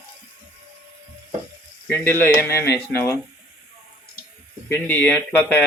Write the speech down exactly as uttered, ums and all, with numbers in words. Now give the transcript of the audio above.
పిండిలో ఏమేమి వేసినావు? పిండి ఎట్లా తయారు?